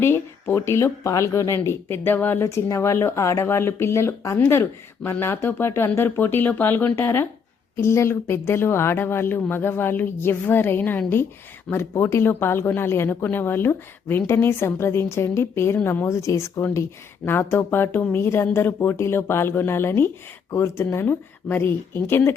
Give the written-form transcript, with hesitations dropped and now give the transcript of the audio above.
పోటీలో పాల్గొనండి. పెద్దవాళ్ళు, చిన్నవాళ్ళు, ఆడవాళ్ళు, పిల్లలు అందరూ. మరి నాతో పాటు అందరూ పోటీలో పాల్గొంటారా? పిల్లలు, పెద్దలు, ఆడవాళ్ళు, మగవాళ్ళు ఎవరైనా అండి, మరి పోటీలో పాల్గొనాలి అనుకున్న వాళ్ళు వెంటనే సంప్రదించండి, పేరు నమోదు చేసుకోండి. నాతో పాటు మీరందరూ పోటీలో పాల్గొనాలని కోరుతున్నాను. మరి ఇంకెందుకు?